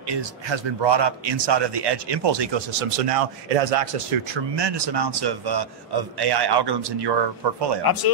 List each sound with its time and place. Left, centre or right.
0.1 s a man's voice: right
7.8 s speech: left